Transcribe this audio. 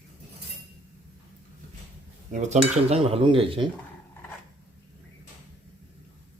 चमच्याने चांगलं हलवून घ्यायचे.